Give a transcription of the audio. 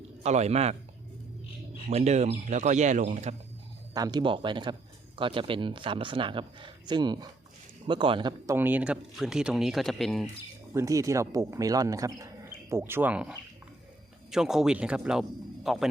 อร่อยมาก เหมือนเดิมแล้วก็แย่ลงนะครับ ตามที่บอกไปนะครับ ก็จะเป็น 3 ลักษณะครับ ซึ่ง เมื่อก่อนนะครับตรงนี้นะครับพื้นที่ตรงนี้ก็จะเป็นพื้นที่ที่เราปลูกเมลอนนะครับ ปลูกช่วงโควิดนะครับ เราออกไป